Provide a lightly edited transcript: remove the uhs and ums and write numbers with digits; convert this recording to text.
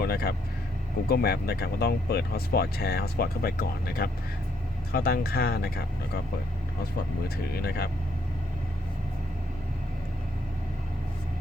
นะครับ Google Map นะครับก็ต้องเปิด Hotspot แชร์ Hotspot เข้าไปก่อนนะครับ เข้าตั้งค่านะครับ แล้วก็เปิด Hotspot มือถือนะครับ